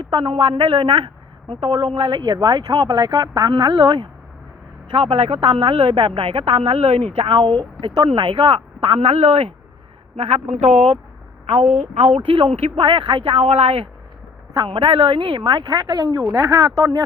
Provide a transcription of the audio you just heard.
ตอนกลางวันได้เลยนะบางโตลงรายละเอียดไว้ชอบอะไรก็ตามนั้นเลย ชอบอะไรก็ตามนั้นเลยแบบไหนก็ตามนั้นเลยนี่จะเอาไอ้ต้นไหนก็ตามนั้นเลย นะครับบางโต เอาที่ลงคลิปไว้ใครจะเอาอะไร สั่งมาได้เลยนี่ไม้แคะก็ยังอยู่นะ5ต้นเนี้ย